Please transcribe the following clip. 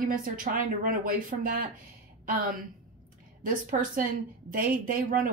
They're trying to run away from that. This person, they run